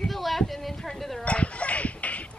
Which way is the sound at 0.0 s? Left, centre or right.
Centre.